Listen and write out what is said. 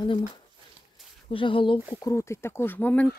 Вже головку крутить також моментально.